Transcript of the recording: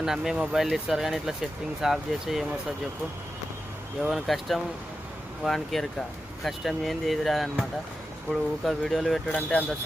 నమ్మి మొబైల్ ఇస్తారు కానీ ఇట్లా సెట్టింగ్స్ ఆఫ్ చేస్తే ఏమొస్తుంది చెప్పు. ఎవరి కష్టం వానికి ఎరక, కష్టం ఏంది ఏది రాదనమాట. ఇప్పుడు ఊక వీడియోలు పెట్టడంటే అంత.